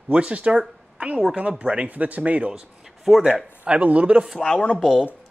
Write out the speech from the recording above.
Which to start, I'm gonna work on the breading for the tomatoes. For that, I have a little bit of flour in a bowl.